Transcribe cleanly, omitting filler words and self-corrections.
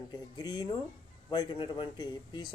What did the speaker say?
అంటే green white ఉన్నటువంటి piece.